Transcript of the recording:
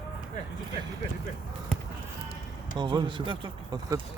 어, 빨리 줘. 어, 끝.